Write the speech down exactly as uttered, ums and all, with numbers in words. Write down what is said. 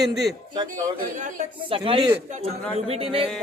हिंदी. सकाळी युबीटीने.